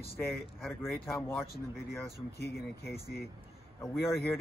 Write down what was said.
State. Had a great time watching the videos from Keegan and Casey. And we are here.